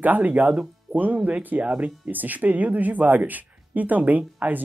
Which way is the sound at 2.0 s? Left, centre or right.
Right.